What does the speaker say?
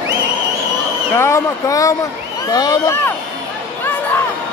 Calma, calma, calma.